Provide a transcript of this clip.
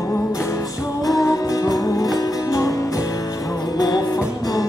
速度、溫柔和憤怒。